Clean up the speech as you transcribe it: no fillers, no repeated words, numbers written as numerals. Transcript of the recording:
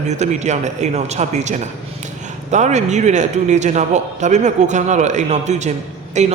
မျိုးသမီးတယောက်နဲ့အိမ်ထောင်ချပေးချင်တာ။သားတွေမြေးတွေနဲ့အတူနေချင်တာပေါ့။ဒါပေမဲ့ကိုခမ်းကတော့အိမ်ထောင်ပြုခြင်းအိမ်